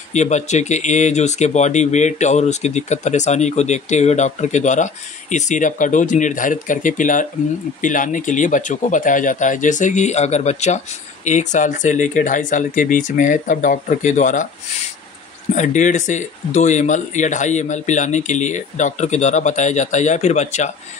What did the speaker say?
ये बच्चे के एज, उसके बॉडी वेट और उसकी दिक्कत परेशानी को देखते हुए डॉक्टर के द्वारा इस सिरप का डोज निर्धारित करके पिलाने के लिए बच्चों को बताया जाता है। जैसे कि अगर बच्चा 1 साल से लेकर 2.5 साल के बीच में है तब डॉक्टर के द्वारा 1.5 से 2 ml या 2.5 ml पिलाने के लिए डॉक्टर के द्वारा बताया जाता है। या फिर बच्चा